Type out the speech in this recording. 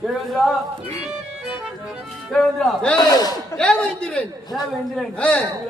Devendra, Devendra. Devendran. Devendran.